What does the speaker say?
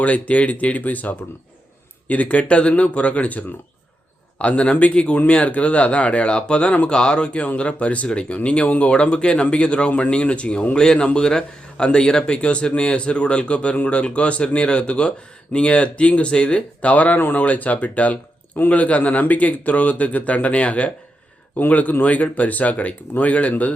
தேடி தேடி போய் சாப்பிடணும். இது கெட்டதுன்னு புறக்கணிச்சிடணும். அந்த நம்பிக்கைக்கு உண்மையாக இருக்கிறது அதான் அடையாளம். அப்போ தான் நமக்கு ஆரோக்கியங்கிற பரிசு கிடைக்கும். நீங்கள் உங்கள் உடம்புக்கே நம்பிக்கை துரோகம் பண்ணீங்கன்னு வச்சுங்க, உங்களையே நம்புகிற அந்த இறப்பைக்கோ சிறுகுடலுக்கோ பெருங்குடலுக்கோ சிறுநீரகத்துக்கோ நீங்கள் தீங்கு செய்து தவறான உணவுகளை சாப்பிட்டால் உங்களுக்கு அந்த நம்பிக்கை துரோகத்துக்கு தண்டனையாக உங்களுக்கு நோய்கள் பரிசாக கிடைக்கும். நோய்கள் என்பது.